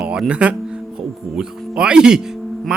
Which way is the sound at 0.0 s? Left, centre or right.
Centre.